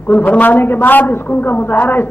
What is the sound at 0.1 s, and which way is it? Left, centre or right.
A woman's voice, left.